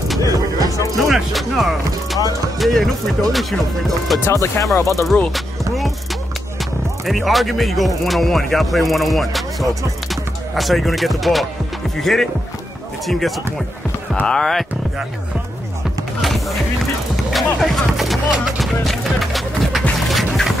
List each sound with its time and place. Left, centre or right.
0.2 s music: left
1.1 s speech: centre
4.3 s speech: left
5.3 s music: centre
6.6 s speech: centre
16.2 s music: centre